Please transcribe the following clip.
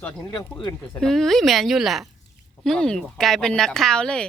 สอดเห็นเรื่องผู้อื่นไปซะ เฮ้ยแม่นอยู่ล่ะ มึงกลายเป็นนักข่าวเลย